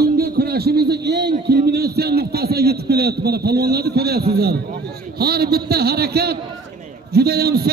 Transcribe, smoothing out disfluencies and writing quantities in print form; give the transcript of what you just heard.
Bugungi kurashimizning eng kulminatsion nuqtasiga yetib kelyapti. Mana polvonlarni ko'ryapsizlar. Har bitta harakat juda ham.